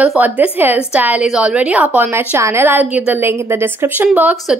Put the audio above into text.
For this hairstyle is already up on my channel. I'll give the link in the description box, so